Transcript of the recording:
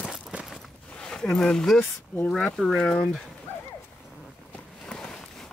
And then this will wrap around.